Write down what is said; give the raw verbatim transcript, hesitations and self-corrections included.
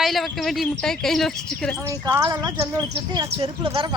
கையில வைக்க வேண்டிய மிட்டாய் கையில வச்சுக்கிறேன். அவன் காலெல்லாம் ஜல்லு வச்சுட்டு எனக்கு செருப்புல வேற.